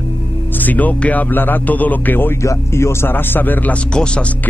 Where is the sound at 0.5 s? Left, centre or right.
Left.